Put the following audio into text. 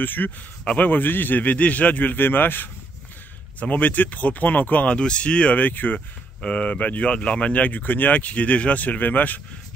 Dessus. Après, moi je vous ai dit, j'avais déjà du LVMH. Ça m'embêtait de reprendre encore un dossier avec de l'Armagnac, du Cognac qui est déjà chez LVMH.